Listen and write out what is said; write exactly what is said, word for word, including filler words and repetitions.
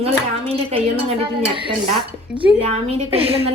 നിങ്ങൾ ലാമീന്റെ കൈയൊന്നും കണ്ടിട്ട് ഞെട്ടണ്ട. ലാമീന്റെ കയ്യിൽ.